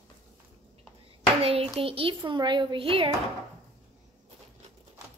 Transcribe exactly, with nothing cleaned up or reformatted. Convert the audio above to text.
And then you can eat from right over here.